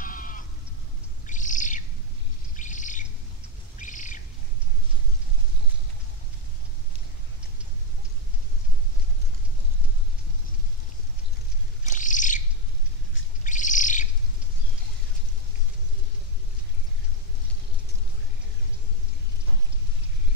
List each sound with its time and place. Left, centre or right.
0.0 s sheep: left
1.2 s bird: left
3.7 s squawk: left
11.9 s bird: left